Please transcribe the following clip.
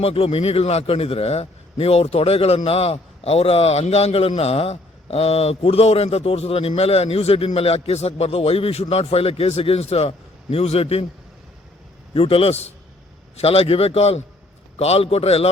ಮಕ್ಕಳು ಮಿನಿಗಳನ್ನ ಹಾಕೊಂಡಿದ್ರೆ, ನೀವು ಅವ್ರ ತೊಡೆಗಳನ್ನ, ಅವರ ಅಂಗಾಂಗಗಳನ್ನ ಕುಡ್ದವ್ರೆ ಅಂತ ತೋರಿಸಿದ್ರೆ ನಿಮ್ಮ ಮೇಲೆ, ನ್ಯೂಸ್ 18 ಮೇಲೆ ಯಾಕೆ ಕೇಸ್ ಹಾಕ್ಬಾರ್ದು? Why we should not file a case against News 18? You tell us. Shall I give a call? ಕಾಲ್ ಕೊಟ್ರೆ ಎಲ್ಲ.